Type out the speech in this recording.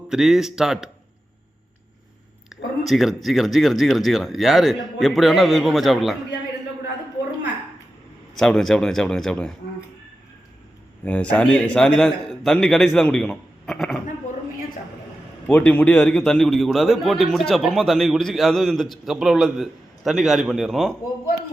3 start. சீக்கிரம் சீக்கிரம் சீக்கிரம் சீக்கிரம் சீக்கிரம். யார் எப்படி வேணால் விருப்பமாக சாப்பிடலாம். முடியாம இருந்துடக்கூடாது, பொறுமை. சாப்பிடுங்க சாப்பிடுங்க சாப்பிடுங்க சாப்பிடுங்க. சாணி சாணி தான். தண்ணி கடைசி தான் குடிக்கணும். அதான் பொறுமையா சாப்பிடணும். போட்டி முடிய வரைக்கும் தண்ணி குடிக்கக்கூடாது. போட்டி முடிச்ச அப்புறமா தண்ணி குடிச்சு, அதுவும் இந்த கப்பில் உள்ள தண்ணி காலி பண்ணிடணும். ஒவ்வொரு.